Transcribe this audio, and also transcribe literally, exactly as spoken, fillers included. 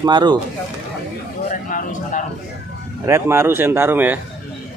Maru. Red Maru Sentarum. Red Maru Sentarum ya.